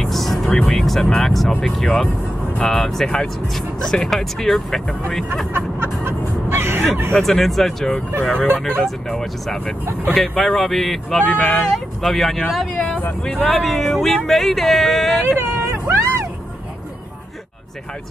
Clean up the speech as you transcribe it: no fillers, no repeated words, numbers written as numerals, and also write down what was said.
3 weeks at max. I'll pick you up. Say hi to your family. That's an inside joke for everyone who doesn't know what just happened. Okay, bye, Robbie. Love you, man. Love you, Anya. Love you. We love you. We made it. We made it. Woo! Say hi to.